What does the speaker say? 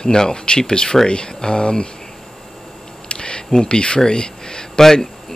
No, cheap is free. It won't be free. But